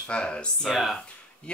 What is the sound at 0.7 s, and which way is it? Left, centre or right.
Speech, centre.